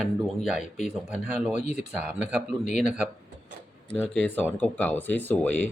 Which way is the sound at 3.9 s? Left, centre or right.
Centre.